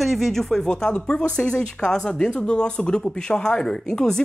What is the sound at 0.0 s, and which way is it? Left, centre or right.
Speech, centre.